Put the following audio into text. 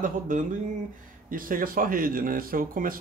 rodando e seja só rede, né? Se eu começar